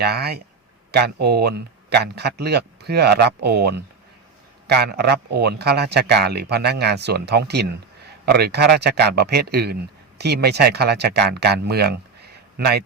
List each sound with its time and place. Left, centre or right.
0.0 s speech: right